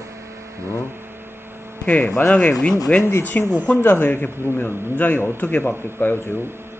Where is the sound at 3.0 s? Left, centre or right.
Left.